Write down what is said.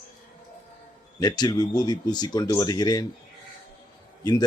நெற்றில் விபூதி பூசிக்கொண்டு வருகிறேன். இந்த